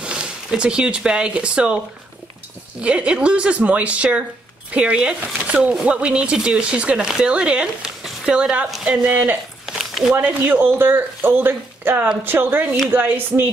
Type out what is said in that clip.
It's a huge bag, so it loses moisture, period. So what we need to do is she's going to fill it in, fill it up, and then one of you older children, you guys need